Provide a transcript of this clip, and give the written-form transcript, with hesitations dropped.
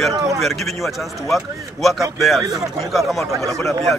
We are cool, we are giving you a chance to work up there. Kumbuka kama watu wa bodaboda pia.